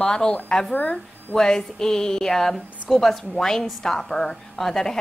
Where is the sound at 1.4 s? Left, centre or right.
Centre.